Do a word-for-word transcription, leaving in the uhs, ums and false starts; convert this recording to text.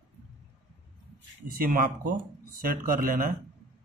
इसी माप को सेट कर लेना है।